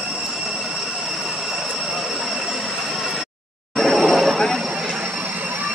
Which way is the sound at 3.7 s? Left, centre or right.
Centre.